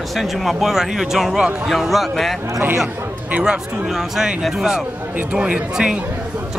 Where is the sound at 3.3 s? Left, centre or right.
Centre.